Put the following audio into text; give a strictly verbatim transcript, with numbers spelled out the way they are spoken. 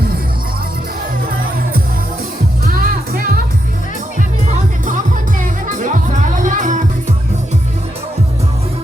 อ่าแม่ออฟ มีของสองคนแจกนะคะ รักษาระยะห่าง